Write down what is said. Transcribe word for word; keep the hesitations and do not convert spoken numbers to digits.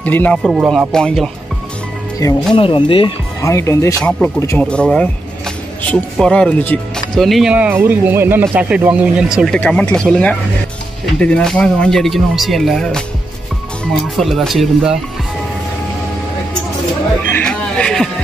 திடீர்னு ஆஃபர் போடுவாங்க, அப்போ வாங்கிக்கலாம். என் ஓனர் வந்து வாங்கிட்டு வந்து ஷாப்பில் குடித்தோம் ஒரு தடவை, சூப்பராக இருந்துச்சு. ஸோ நீங்களாம் ஊருக்கு போகும்போது என்னென்ன சாக்லேட் வாங்குவீங்கன்னு சொல்லிட்டு கமெண்ட்டில் சொல்லுங்கள். ரெண்டு தினருக்குலாம் இதை வாங்கி அடிக்கணும்னு அவசியம் இல்லை. நம்ம ஆஃபரில் ஏதாச்சும் இருந்தால்.